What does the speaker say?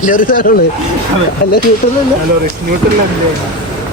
സാധനമുള്ളത് അല്ല, ന്യൂട്രലല്ല. ന്യൂട്രൽ.